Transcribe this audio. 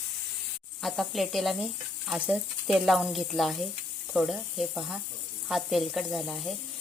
आता प्लेटीला मी असं तेल लावून घेतलं आहे थोडं. हे पहा, हा तेलकट झाला आहे.